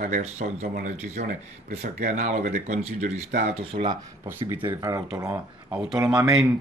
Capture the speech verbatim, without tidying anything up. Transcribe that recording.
Verso, insomma, una decisione pressoché analoga del Consiglio di Stato sulla possibilità di fare autonoma, autonomamente.